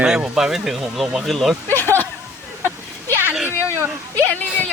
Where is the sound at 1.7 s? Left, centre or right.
Left.